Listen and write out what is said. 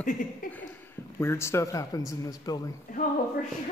Weird stuff happens in this building. Oh, for sure.